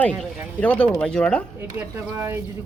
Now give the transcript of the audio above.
ভাই, এটা কত বড় ভাই জোড়াটা? এই পেয়ারটা ভাই যদি।